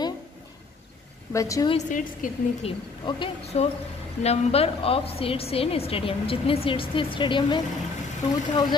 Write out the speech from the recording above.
बची हुई सीट्स कितनी थी। Okay, so number of seats in stadium, जितनी सीट्स थी स्टेडियम में 2000।